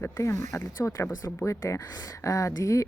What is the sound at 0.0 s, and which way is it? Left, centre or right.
Speech, left.